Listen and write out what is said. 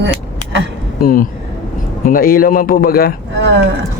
Nailaw man po baga. Ah.